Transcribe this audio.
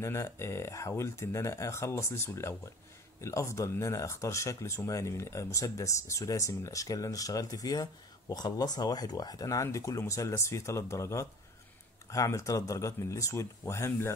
أنا حاولت ان أنا اخلص الأسود الأول. الأفضل ان أنا اختار شكل ثماني من مسدس سداسي من الاشكال اللي أنا اشتغلت فيها واخلصها واحد واحد. أنا عندي كل مثلث فيه 3 درجات، هعمل 3 درجات من الأسود وهملى.